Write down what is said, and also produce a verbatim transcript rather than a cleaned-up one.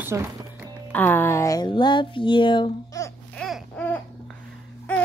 I love you.